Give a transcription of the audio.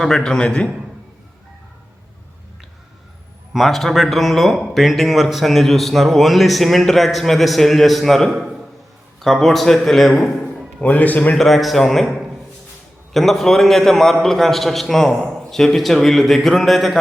Bedroom ఇది. Master బెడ్రూమ్లో painting works అన్నీ చూస్తున్నారు. Only cement racks మీదే సేల్ చేస్తున్నారు. కబోర్డ్స్ అయితే లేవు, ఓన్లీ సిమెంట్ ర్యాక్సే ఉన్నాయి. కింద ఫ్లోరింగ్ అయితే మార్బుల్ కన్స్ట్రక్షన్ చేపించారు వీళ్ళు దగ్గరుండి అయితే.